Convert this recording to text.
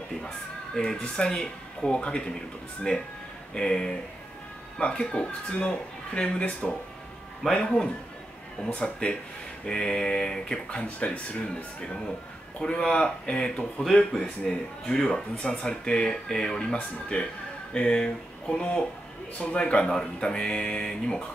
っています。実際にこうかけてみるとですね、結構普通のフレームですと前の方に重さって、結構感じたりするんですけども、これは、程よくですね重量が分散されておりますので、この存在感のある見た目にもか